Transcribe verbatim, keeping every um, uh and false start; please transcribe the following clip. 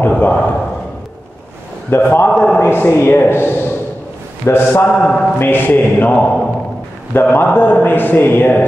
To God. The father may say yes, the son may say no, the mother may say yes.